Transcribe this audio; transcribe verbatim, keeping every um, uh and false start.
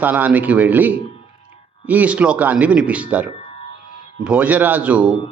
స్థానానికి వెళ్ళి ఈ శ్లోకాన్ని వినిపిస్తారు. భోజరాజు.